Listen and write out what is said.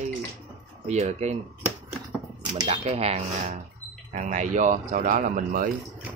Bây giờ cái mình đặt cái hàng này vô, sau đó là mình mới.